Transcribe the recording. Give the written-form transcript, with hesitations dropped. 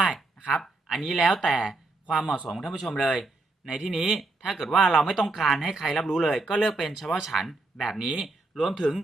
นะครับ อันนี้แล้วแต่ความเหมาะสมของท่านผู้ชมเลย ในที่นี้ถ้าเกิดว่าเราไม่ต้องการให้ใครรับรู้เลย ก็เลือกเป็นเฉพาะฉันแบบนี้ รวมถึง